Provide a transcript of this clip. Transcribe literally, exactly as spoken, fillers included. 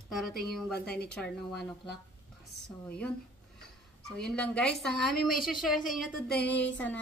Darating yung bantay ni Char ng one o'clock. So, yun. So, yun lang guys. Ang aming mai-share sa inyo today. Sana